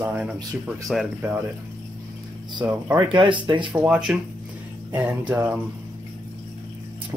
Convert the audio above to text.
I'm super excited about it. So, all right, guys, thanks for watching, and.